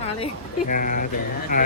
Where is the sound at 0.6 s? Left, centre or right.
Left.